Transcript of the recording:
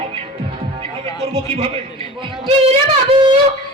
কিভাবে করবো, কিভাবে? কি রে বাবু?